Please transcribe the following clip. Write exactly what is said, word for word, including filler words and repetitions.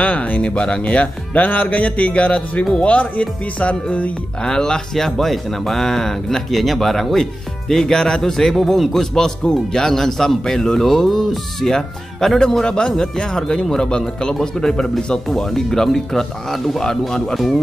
Nah, ini barangnya ya. Dan harganya tiga ratus ribu, worth it pisan euy. Alah sia boy cenah bang. Nah kieu nya barang euy. tiga ratus ribu bungkus bosku, jangan sampai lulus ya. Karena udah murah banget ya, harganya murah banget. Kalau bosku daripada beli satuan di gram di kerat, aduh aduh aduh aduh.